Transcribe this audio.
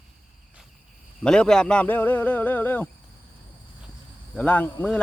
มาเร็วไปอาบน้ำเร็วเร็วเร็วเร็วเร็ว เดี๋ยวล้างมือ